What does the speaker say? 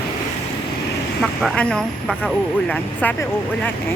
Baka ano, baka uulan. Sabi uulan eh.